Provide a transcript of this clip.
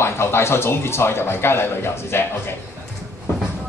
環球大賽總決賽入圍佳麗旅遊小姐，OK。